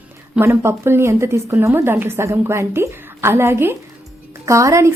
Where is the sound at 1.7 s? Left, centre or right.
Right.